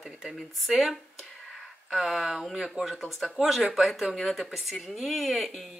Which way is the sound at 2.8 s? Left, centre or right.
Right.